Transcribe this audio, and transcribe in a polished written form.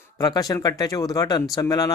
प्रकाशन कट्ट्याचे उद्घाटन संमेलना.